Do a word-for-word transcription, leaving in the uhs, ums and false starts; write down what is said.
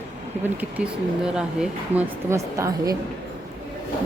हे पण किती सुंदर आहे, मस्त मस्त आहे.